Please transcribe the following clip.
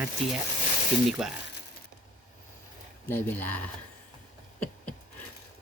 เจี๊ยะกินดีกว่า ได้เวลา